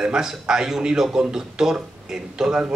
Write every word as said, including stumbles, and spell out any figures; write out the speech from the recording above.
Además, hay un hilo conductor en todas.